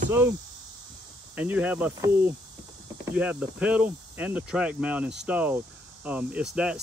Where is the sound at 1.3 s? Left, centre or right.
Centre.